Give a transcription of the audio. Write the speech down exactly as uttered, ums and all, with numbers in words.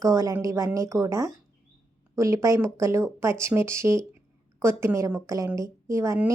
కోవాలండి. ఇవన్నీ కూడా ఉల్లిపాయ ముక్కలు, పచ్చిమిర్చి, కొత్తిమీర ముక్కలండి. ఇవన్నీ.